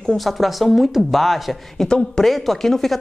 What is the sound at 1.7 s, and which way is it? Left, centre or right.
Speech, centre.